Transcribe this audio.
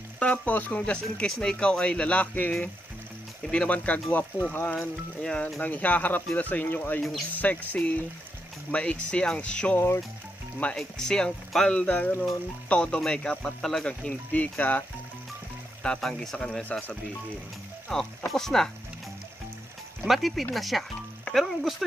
Tapos kung just in case na ikaw ay lalaki, hindi naman kagwapuhan, ayan, ang ihaharap nila sa inyo ay yung sexy, maiksi ang short, maiksi ang palda, gano'n, todo makeup, at talagang hindi ka tatanggi sa kanila sasabihin. Oh, tapos na. Matipid na siya. Pero kung gusto